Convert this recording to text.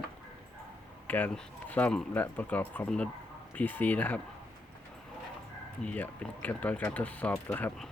การซ่อมและประกอบคอมโน้ต PC นะครับ นี่จะเป็นขั้นตอนการทดสอบนะครับ